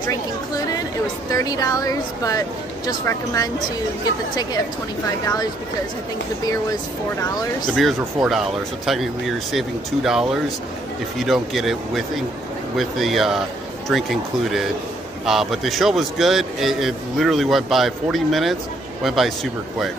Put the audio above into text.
Drink included. It was $30, but just recommend to get the ticket of $25 because I think the beer was $4. The beers were $4, so technically you're saving $2 if you don't get it with the drink included. But the show was good. It literally went by 40 minutes, went by super quick.